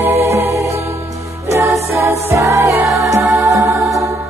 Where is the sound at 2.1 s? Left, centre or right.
Right.